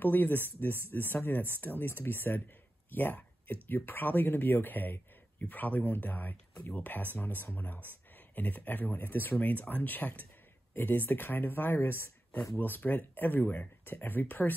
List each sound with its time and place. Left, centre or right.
0.0 s speech: left
2.9 s a sound: left
3.6 s speech: left